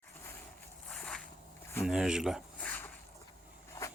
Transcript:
Nieźle.